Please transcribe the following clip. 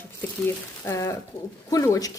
Такі кульочки.